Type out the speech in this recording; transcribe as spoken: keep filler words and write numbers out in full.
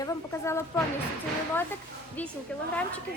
Я вам показала повністю цілий лотик, вісім кілограмчиків.